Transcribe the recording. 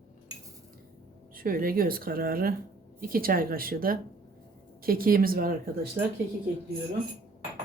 Şöyle göz kararı 2 çay kaşığı da kekiğimiz var arkadaşlar. Kekik ekliyorum.